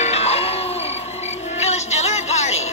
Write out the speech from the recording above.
Phyllis Diller and party.